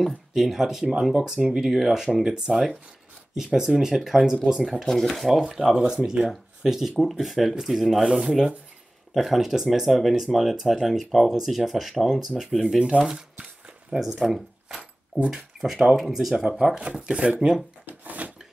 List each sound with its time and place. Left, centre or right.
0.3 s speech: centre
3.5 s speech: centre
4.8 s speech: centre
5.1 s speech: centre
8.0 s speech: centre
9.1 s speech: centre
16.7 s speech: right
17.8 s a sound: right